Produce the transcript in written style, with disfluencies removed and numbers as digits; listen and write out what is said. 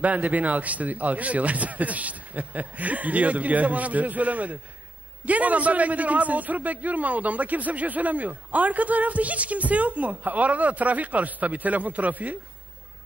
Ben de beni alkışlıyorlar zannetmiştim. Biliyordum, görmüştüm. Kimse bana bir şey söylemedi. Gene mi söylemedi Odamda bekliyorum kimse? abi, oturup bekliyorum ben odamda. Kimse bir şey söylemiyor. Arka tarafta hiç kimse yok mu? Ha, o arada da trafik karıştı tabii, telefon trafiği.